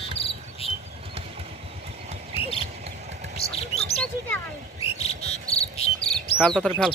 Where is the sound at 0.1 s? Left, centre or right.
Left.